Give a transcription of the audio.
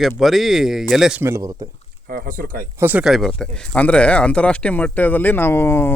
ಬರೀ ಎಲೆ ಸ್ಮೆಲ್ ಬರುತ್ತೆ. ಹಸಿರು ಕಾಯಿ. ಹಸಿರು ಕಾಯಿ ಬರುತ್ತೆ. ಅಂದರೆ ಅಂತಾರಾಷ್ಟ್ರೀಯ ಮಟ್ಟದಲ್ಲಿ ನಾವು.